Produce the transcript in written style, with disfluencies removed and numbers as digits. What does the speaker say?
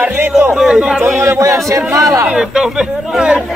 Carlito, yo no le voy a hacer nada.